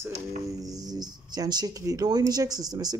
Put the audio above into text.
Yani şekliyle oynayacaksınız. Mesela.